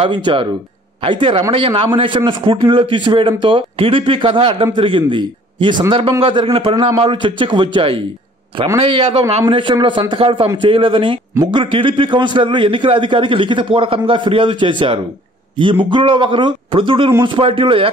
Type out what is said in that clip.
భావించారు. అయితే రమణయ్య నామినేషన్ను స్క్రూటినీలో తీసివేయడంతో టీడీపీ కథ అడ్డం తిరిగింది. ఈ సందర్భంగా జరిగిన పరిణామాలు చర్చకు వచ్చాయి. రమణయ్య యాదవ్ నామినేషన్లో సంతకాలు తాము చేయలేదని ముగ్గురు టీడీపీ కౌన్సిలర్లు ఎన్నికల అధికారికి లిఖితపూర్వకంగా ఫిర్యాదు చేశారు. ఈ ముగ్గురులో ఒకరు ప్రొద్దుటూరు మున్సిపాలిటీలో.